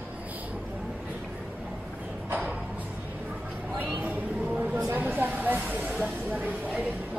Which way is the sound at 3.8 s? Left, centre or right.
Right.